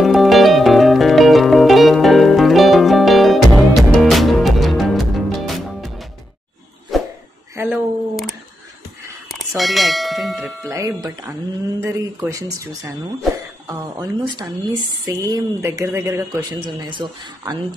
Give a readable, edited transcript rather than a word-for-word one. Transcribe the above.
Hello, sorry I couldn't reply, but అందరి questions చూశాను. Almost అన్నీ సేమ్ దగ్గర దగ్గరగా క్వశ్చన్స్ ఉన్నాయి. సో అంత.